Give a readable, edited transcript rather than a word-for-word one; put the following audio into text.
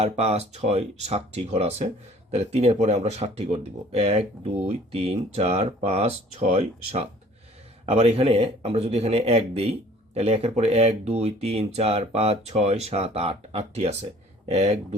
5, 6, 7টি ঘর আছে। তাহলে 3-এর পরে আমরা 7টি ঘর দিব, 1, 2, 3, 4, 5, 6, 7। আবার এখানে আমরা যদি এখানে 1 দিই, তাহলে 1-এর পরে 1, 2, 3, 4, 5, 6, 7, 8, 8টি আছে। 1,